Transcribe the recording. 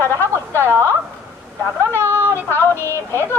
하고 있어요. 자, 그러면 우리 다온이 배도.